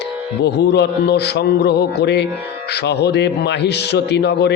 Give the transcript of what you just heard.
বহুরত্ন সংগ্রহ করে সহদেব মাহিষ্মতী নগরে।